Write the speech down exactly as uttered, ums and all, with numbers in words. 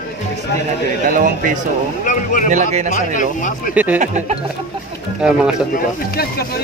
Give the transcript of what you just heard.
Dalawang piso oh. Nilagay na sa relo. Ay, mga sabi ko.